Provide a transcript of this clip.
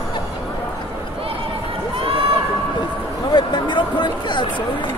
Ma mi rompono il cazzo.